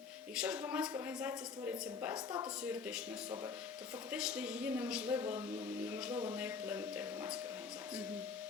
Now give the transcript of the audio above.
Якщо ж громадська організація створюється без статусу юридичної особи, то фактично її неможливо нею вплинути, громадську організацію.